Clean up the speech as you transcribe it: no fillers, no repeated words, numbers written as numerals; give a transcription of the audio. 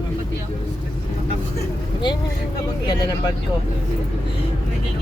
Yeah, ganda ng bag ko.